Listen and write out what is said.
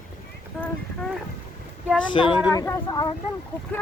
Yarın da var Sevindin mi? arkadaşlar. Ayaklarım kokuyor.